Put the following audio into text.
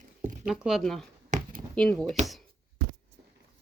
Накладна. Інвойс.